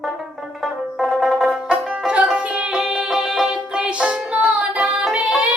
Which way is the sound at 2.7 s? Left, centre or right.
Centre.